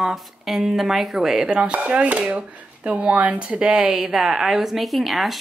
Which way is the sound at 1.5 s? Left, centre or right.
Right.